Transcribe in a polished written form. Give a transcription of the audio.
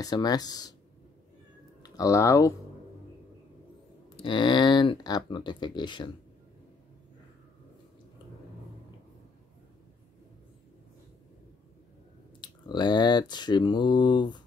SMS, allow, and app notification. Let's remove.